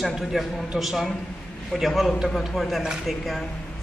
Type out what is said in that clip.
Sem tudja pontosan, hogy a halottakat hol temették el.